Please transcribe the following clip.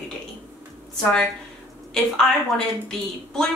So if I wanted the blue